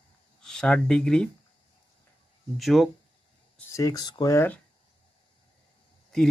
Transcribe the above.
60 degree যোগ sec square 30।